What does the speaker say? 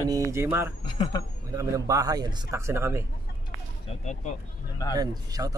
Ni Jmar. Uwi na kami ng bahay. Yan, sa taxi na kami. Shout out po inyong lahat. Yan, shout.